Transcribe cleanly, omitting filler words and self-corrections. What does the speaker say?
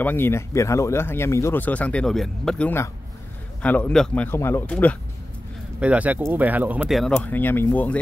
Các bác nhìn này, biển Hà Nội nữa, anh em mình rút hồ sơ sang tên đổi biển bất cứ lúc nào. Hà Nội cũng được mà không Hà Nội cũng được. Bây giờ xe cũ về Hà Nội không mất tiền nữa rồi, anh em mình mua cũng dễ.